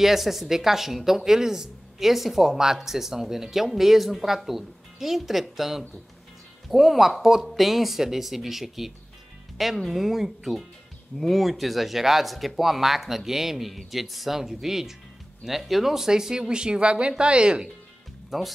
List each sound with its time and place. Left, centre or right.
0.0 s speech: centre
11.1 s speech: centre; by 17.6 s right
18.3 s speech: centre